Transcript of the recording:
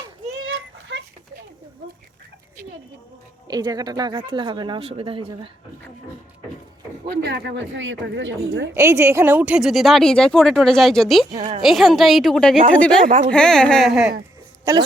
এই জায়গাটা না গাঁথলে হবে না, অসুবিধা হয়ে যাবে। কোন জায়গাটা বলছো ইয়ে করবে? এই যে এখানে উঠে যদি দাঁড়িয়ে যায়, পড়ে টরে যায় যদি, এইখানটা এইটুকুটা গেঁথে দিবে। হ্যাঁ হ্যাঁ হ্যাঁ, তাহলে।